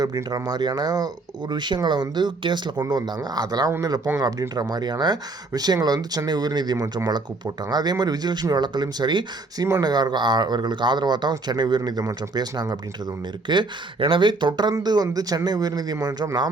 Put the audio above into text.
அப்படின்ற மாதிரியான ஒரு விஷயங்களை வந்து கேஸில் கொண்டு வந்தாங்க. அதெல்லாம் ஒன்றும் இல்லை போங்க அப்படின்ற மாதிரியான விஷயங்களை வந்து சென்னை உயர்நீதிமன்றம் வழக்கு போட்டாங்க. அதே மாதிரி விஜயலட்சுமி வழக்கிலும் சரி, சீமான் அவர்களுக்கு ஆதரவாக தான் சென்னை உயர்நீதிமன்றம் பேசினாங்க அப்படின்றது ஒன்று இருக்குது. எனவே தொடர்ந்து வந்து சென்னை உயர்நீதிமன்றம் நாம்.